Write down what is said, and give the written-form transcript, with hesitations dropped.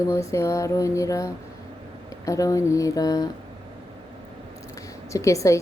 모세와 아론이라. 주께서 이